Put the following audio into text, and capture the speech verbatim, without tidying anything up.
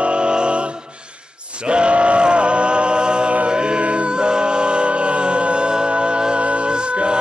Star in the sky.